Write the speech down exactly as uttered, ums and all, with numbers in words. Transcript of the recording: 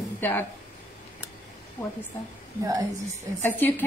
That what is that? Yeah, I just it's That you can.